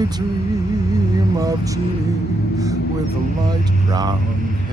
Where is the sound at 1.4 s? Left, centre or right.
Centre.